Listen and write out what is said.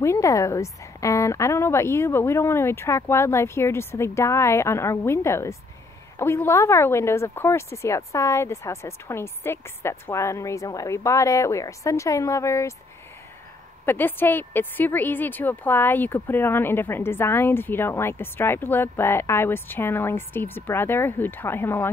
Windows. And I don't know about you, but we don't want to attract wildlife here just so they die on our windows. And we love our windows, of course, to see outside. This house has 26. That's one reason why we bought it. We are sunshine lovers. But this tape, it's super easy to apply. You could put it on in different designs if you don't like the striped look, but I was channeling Steve's brother who taught him a long